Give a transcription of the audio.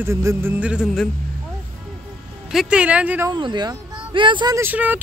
Dın dın dın dın dın dın. Pek de eğlenceli olmadı ya. Rüya sen de şuraya otur.